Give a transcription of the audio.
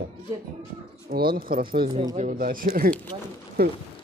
Иди отсюда. Ну ладно, хорошо, извините, удачи. Вали.